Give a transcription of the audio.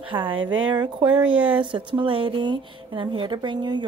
Hi there, Aquarius. It's Milady, and I'm here to bring you